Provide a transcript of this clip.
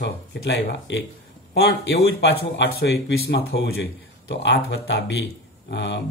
કેટલા આવ્યા? 1. પણ એવું જ પાછું 821માં થવું જોઈએ, તો 8 વત્તા 2.